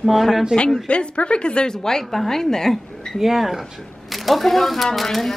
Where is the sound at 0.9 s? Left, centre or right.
Left.